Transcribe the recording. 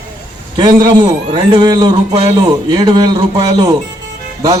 కేంద్రము 2,000 రూపాయలు, 7,000 రూపాయలు.